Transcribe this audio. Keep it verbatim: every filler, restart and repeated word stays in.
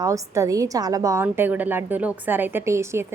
వస్తుంది, చాలా బాగుంటాయి కూడా లడ్డూలు. ఒకసారి అయితే టేస్ట్ చేస్తే.